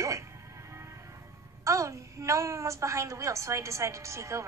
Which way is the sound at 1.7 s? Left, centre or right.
Right.